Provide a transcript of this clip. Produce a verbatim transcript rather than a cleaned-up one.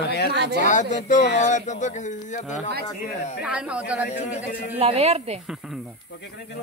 Va, tonto, va, tonto, que se cierto. Calma, otra la chiquita, chiquita. La verde.